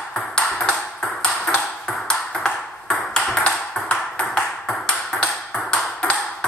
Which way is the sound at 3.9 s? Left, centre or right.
Centre.